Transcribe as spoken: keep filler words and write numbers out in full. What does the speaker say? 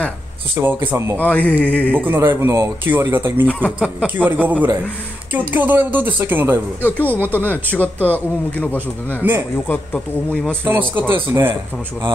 そして和オケさんもあ、いえいえいえ。僕のライブのきゅう割方見に来るという、きゅう割ごぶぐらい。今日、今日のライブどうでした？今日のライブ。いや、今日またね、違った趣の場所でね、ね、良かったと思いますよ。楽しかったですね。楽しかった。